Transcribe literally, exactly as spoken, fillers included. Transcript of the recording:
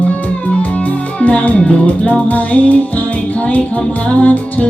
นั่งดูดเหล้าไหเอ่ยไขคำฮักถึ